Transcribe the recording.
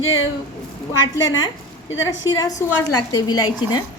म्हणजे वाटलं ना की जरा शिरा सुवास लागते विलायचीनं.